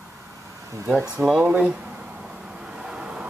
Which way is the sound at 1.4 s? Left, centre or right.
Right.